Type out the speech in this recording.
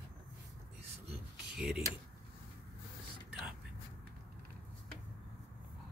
This little kitty. Stop it.